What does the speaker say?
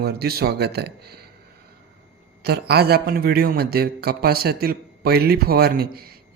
वरती स्वागत आहे. तर आज आपण व्हिडिओमध्ये कपाशातील पहिली फवारणी.